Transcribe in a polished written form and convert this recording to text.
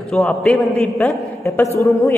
So அப்படியே வந்து இப்போ எப்போ சுருங்கும்?